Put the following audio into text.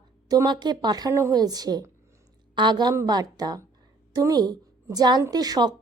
তোমাকে পাঠানো হয়েছে আগাম বার্তা। তুমি জানতে।